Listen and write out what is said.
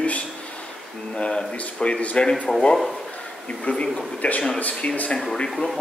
This project is Learning for Work, Improving Computational Skills and Curriculum.